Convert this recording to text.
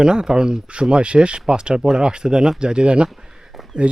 না, কারণ সময় শেষ, 5টার পর আর আসতে দেয় না, যাইতে দেয় না। এই।